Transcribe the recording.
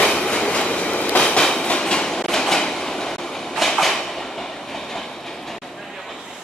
(no speech)